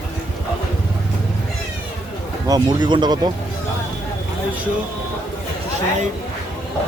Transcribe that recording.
মুরগি কোনটা কত? 250, 160।